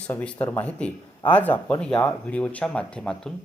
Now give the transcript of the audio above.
सविस्तर माहिती आज आपण या व्हिडिओच्या माध्यमातून.